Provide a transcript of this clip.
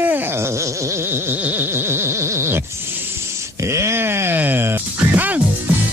Yeah. Huh?